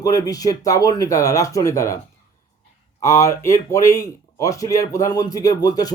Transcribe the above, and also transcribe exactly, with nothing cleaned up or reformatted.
করে বিশ্বের তাবড় নেতারা, রাষ্ট্রনেতারা। আর এরপরেই অস্ট্রেলিয়ার প্রধানমন্ত্রীকে বলতে।